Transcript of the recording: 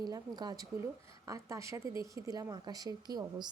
নিলাম গাছগুলো, আর তার সাথে দেখিয়ে দিলাম আকাশের কি অবস্থা।